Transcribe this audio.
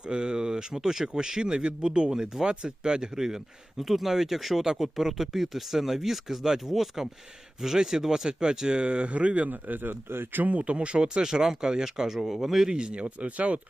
Шматочок вощини відбудований 25 гривень. Ну тут навіть якщо отак от перетопити все на віск і здати воском, вже ці 25 гривень. Чому? Тому що оце ж рамка, я ж кажу, вони різні. Оця от.